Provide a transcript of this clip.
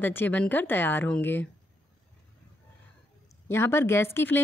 अच्छे बनकर तैयार होंगे। यहाँ पर गैस की फ्लेम।